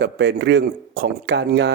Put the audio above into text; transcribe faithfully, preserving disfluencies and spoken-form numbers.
จะเป็นเรื่องของการงาน